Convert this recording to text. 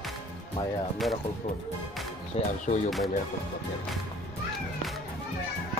My miracle fruit. See, I'll show you my miracle fruit here.